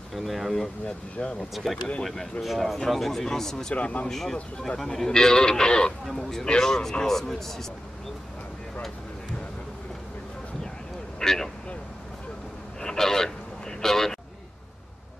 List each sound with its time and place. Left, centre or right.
0.1 s speech: centre
0.8 s speech: centre
1.5 s speech: centre
3.7 s speech: left
4.1 s speech: centre
11.1 s vehicle: centre
12.8 s a sound: centre